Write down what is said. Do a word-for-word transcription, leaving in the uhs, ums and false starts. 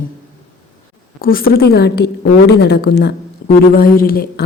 കുസൃതി കാട്ടി ഓടി നടക്കുന്ന ഗുരുവായൂരിലെ.